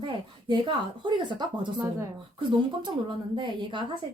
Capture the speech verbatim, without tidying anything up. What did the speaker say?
얘가 허리가 진짜 딱 맞았어요. 맞아요. 그래서 너무 깜짝 놀랐는데 얘가 사실.